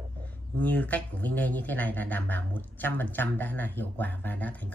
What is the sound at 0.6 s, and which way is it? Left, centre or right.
Speech, centre.